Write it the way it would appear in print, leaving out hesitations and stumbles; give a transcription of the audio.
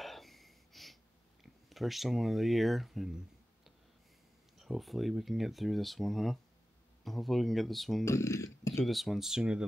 First one of the year, and hopefully we can get through this one, huh? Hopefully we can get this one through this one sooner than